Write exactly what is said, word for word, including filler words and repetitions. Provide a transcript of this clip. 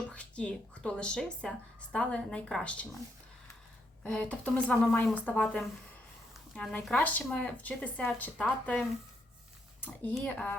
Ті, хто лишився, стали найкращими. Е, Тобто ми з вами маємо ставати е, найкращими, вчитися читати і е,